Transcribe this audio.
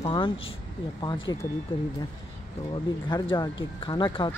5 या 5 के करीब करीब हैं। तो अभी घर जाके खाना खा।